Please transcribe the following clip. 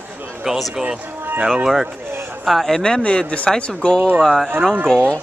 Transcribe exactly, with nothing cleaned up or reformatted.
Goal's a goal. That'll work. Uh, and then the decisive goal, uh, an own goal.